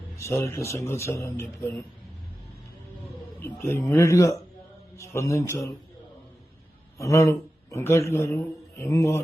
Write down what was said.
Sir ఇట్లా సంగతి sir అని చెప్పాను. చెప్తే ఇమీడియట్గా స్పందించారు. అన్నాడు, వెంకట్ గారు ఏం కావాలి?